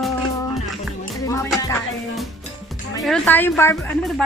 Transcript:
Yung mga pagkain. Meron tayong ano ba ito?